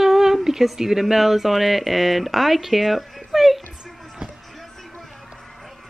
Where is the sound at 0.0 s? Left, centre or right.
Centre.